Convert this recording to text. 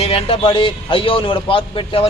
వెంటబడి అయ్యో నువ్వు పార్క్ పెట్టావా.